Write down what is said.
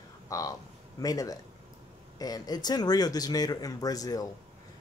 Main event. And it's in Rio de Janeiro in Brazil.